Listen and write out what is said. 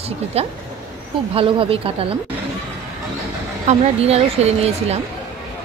বার্ষিকীটা খুব ভালোভাবেই কাটালাম। আমরা ডিনারও সেরে নিয়েছিলাম।